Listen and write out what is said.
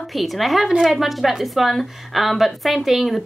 Peat, and I haven't heard much about this one, but same thing, the